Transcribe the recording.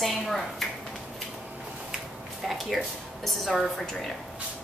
Same room. Back here, this is our refrigerator.